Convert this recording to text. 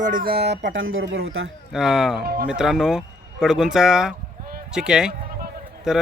वाडीचा पठाण बरोबर होता. मित्रांनो, कडगुणचा चिक्या आहे. तर.